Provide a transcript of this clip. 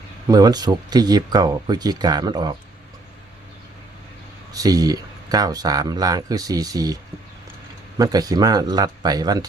เมื่อวันศุกร์ที่29พฤศจิกามันออก 493ล่างคือ 44 มันก็ขี่มาลัดไปวัน